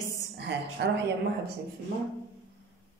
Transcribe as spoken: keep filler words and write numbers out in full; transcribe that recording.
ها روح يما حبسي من فما.